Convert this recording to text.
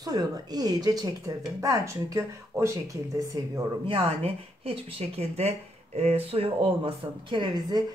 Suyunu iyice çektirdim. Ben çünkü o şekilde seviyorum. Yani hiçbir şekilde suyu olmasın. Kerevizi.